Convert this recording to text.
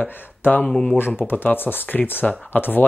Там мы можем попытаться скрыться от власти.